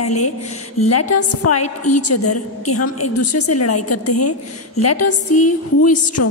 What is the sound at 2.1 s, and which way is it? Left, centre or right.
A woman's voice, left.